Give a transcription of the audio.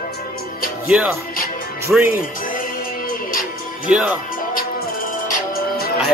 Yeah, dream. Yeah. I